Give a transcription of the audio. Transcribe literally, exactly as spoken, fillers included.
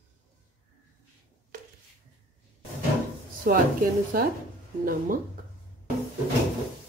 स्वाद के अनुसार नमक।